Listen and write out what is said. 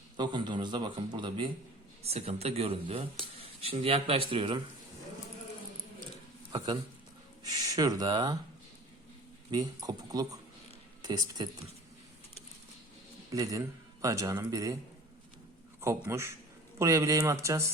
Dokunduğunuzda bakın burada bir sıkıntı göründü. Şimdi yaklaştırıyorum. Bakın şurada bir kopukluk tespit ettim. LED'in bacağının biri kopmuş. Buraya bir lehim atacağız.